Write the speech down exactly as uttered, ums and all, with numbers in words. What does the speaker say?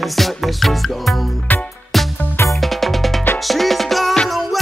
That she's gone. She's gone away.